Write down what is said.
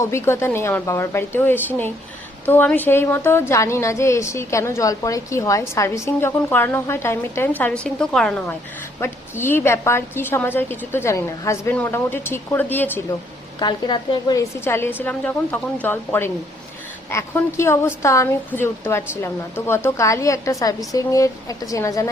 অভিজ্ঞতা নেই, আমার বাবার বাড়িতেও এসি নেই, তো আমি সেই মতো জানি না যে এসি কেন জল পড়ে, কি হয়। সার্ভিসিং যখন করানো হয় টাইমের টাইম সার্ভিসিং তো করানো হয়, বাট কী ব্যাপার কী সমাচার কিছু তো জানি না। হাজব্যান্ড মোটামুটি ঠিক করে দিয়েছিল। কালকে রাতে একবার এসি চালিয়েছিলাম যখন, তখন জল পড়েনি। এখন কি অবস্থা আমি খুঁজে উঠতে পারছিলাম না। তো গতকালই একটা সার্ভিসিংয়ের একটা চেনা জানা।